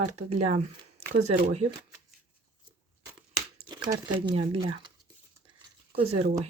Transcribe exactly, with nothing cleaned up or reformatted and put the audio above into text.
Карта для козерогів. Карта дня для козерогів.